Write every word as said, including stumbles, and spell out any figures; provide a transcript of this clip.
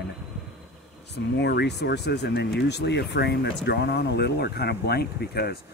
Some more resources, and then usually a frame that's drawn on a little or kind of blank because